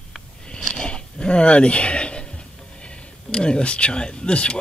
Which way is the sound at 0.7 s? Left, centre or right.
Left.